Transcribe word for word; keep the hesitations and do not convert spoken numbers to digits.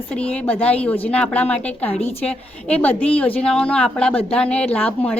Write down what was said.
શ્રીએ બધા યોજના આપણા માટે કાઢી છે. એ બધી યોજનાઓનો આપણા બધાને લાભ મળે.